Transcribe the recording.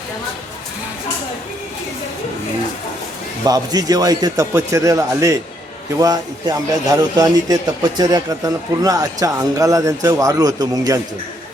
बाबजी जेव्हा इथे तपश्चर्याला आले तेव्हा इथे आंब्याचं झाड होतं आणि ते तपश्चर्या करताना पूर्ण आजच्या अंगाला त्यांचं वारूळ होतं मुंग्यांचं.